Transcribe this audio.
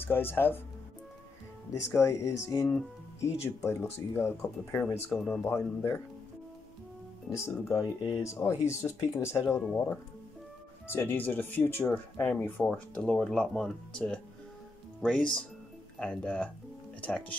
Guys have. This guy is in Egypt by the looks of it. You got a couple of pyramids going on behind him there. And this little guy is, oh, he's just peeking his head out of the water. So yeah, these are the future army for the Lord Lopmon to raise and attack the